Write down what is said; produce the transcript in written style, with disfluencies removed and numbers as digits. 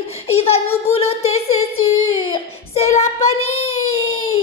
Il va nous boulotter, c'est sûr. C'est la panique.